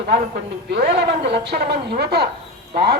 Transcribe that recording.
వాళ్ళు కొన్ని వేల మంది, లక్షల మంది యువత.